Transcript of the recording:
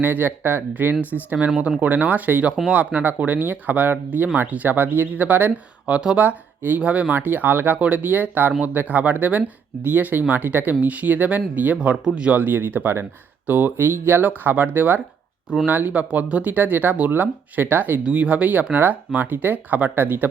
একটা ড্রেন সিস্টেমের মতন করে নেওয়া, সেই রকমও আপনারা করে নিয়ে খাবার দিয়ে মাটি চাপা দিয়ে দিতে পারেন, অথবা এইভাবে মাটি আলগা করে দিয়ে তার মধ্যে খাবার দেবেন, দিয়ে সেই মাটিটাকে মিশিয়ে দেবেন, দিয়ে ভরপুর জল দিয়ে দিতে পারেন। তো এই গেল খাবার দেওয়ার প্রণালী বা পদ্ধতিটা যেটা বললাম, সেটা এই দুইভাবেই আপনারা মাটিতে খাবারটা দিতে।